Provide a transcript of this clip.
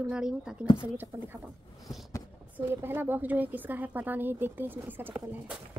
बना रही हूँ ताकि मैं आप सभी को चप्पल दिखा पाऊँ। सो ये पहला बॉक्स जो है किसका है पता नहीं, देखते हैं इसमें किसका चप्पल है।